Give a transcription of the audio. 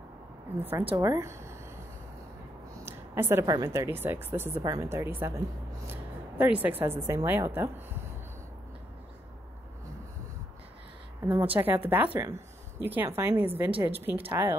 And the front door. I said apartment 36. This is apartment 37. 36 has the same layout though. And then we'll check out the bathroom. You can't find these vintage pink tiles.